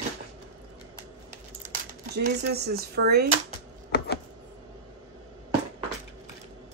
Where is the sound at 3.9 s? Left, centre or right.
Left.